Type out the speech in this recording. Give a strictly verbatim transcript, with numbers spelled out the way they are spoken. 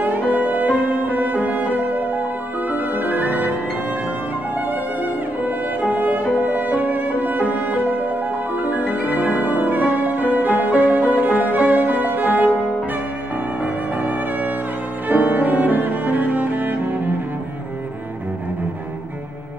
(no speech)